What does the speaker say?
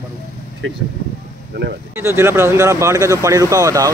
ठीक सर, धन्यवाद। जो जिला प्रशासन द्वारा बाढ़ का जो पानी रुका हुआ था।